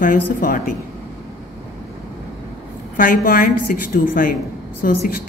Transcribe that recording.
Fives 40, 5.625. So 60.